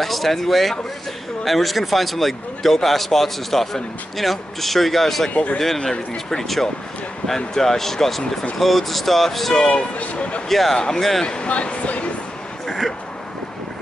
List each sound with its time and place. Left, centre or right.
0.0 s speech: centre
5.3 s speech: left
6.3 s speech: centre
9.9 s speech: left
10.5 s speech: centre
11.2 s speech: left